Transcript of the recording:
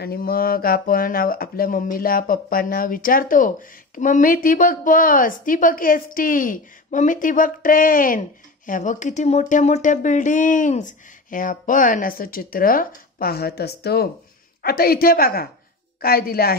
आणि मग आपण आपल्या मम्मीला पप्पांना विचारतो की मम्मी, ती बघ बस, ती बघ ST, mummy, ती बघ ट्रेन, ह्या बघ किती मोठ्या मोठ्या बिल्डिंग्स. हे आपण असं चित्र पाहत असतो. आता इथे बघा काय दिलं आहे.